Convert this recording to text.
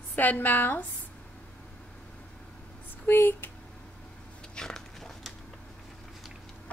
Said Mouse. Squeak.